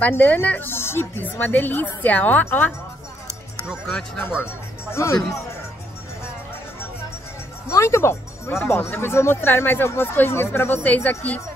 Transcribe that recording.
Banana chips, uma delícia, ó, ó. Crocante, né, amor? Uma delícia. Muito bom, muito bom. Depois eu vou mostrar mais algumas coisinhas pra vocês aqui.